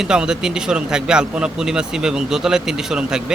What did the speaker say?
কিন্তু আমাদের তিনটি শোরুম থাকবে, আলপনা, পূর্ণিমা, সিম এবং দোতলায় তিনটি শোরুম থাকবে।